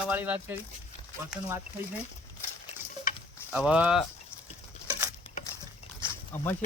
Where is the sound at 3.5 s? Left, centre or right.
Centre.